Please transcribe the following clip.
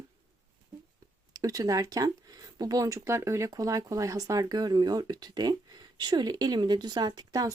Ütülerken bu boncuklar öyle kolay kolay hasar görmüyor ütüde. Şöyle elimle düzelttikten